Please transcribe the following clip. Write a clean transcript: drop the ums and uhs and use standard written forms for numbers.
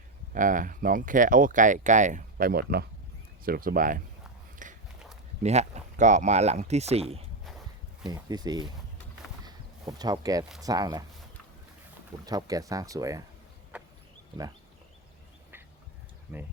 หนองแคโอ้ใกล้ใกล้ไปหมดเนาะ สะดวกสบาย นี่ฮะ ก็มาหลังที่สี่ นี่ที่สี่ ผมชอบแกสร้างนะ ผมชอบแกสร้างสวยอะนะ นี่